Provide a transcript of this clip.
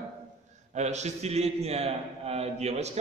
Шестилетняя девочка.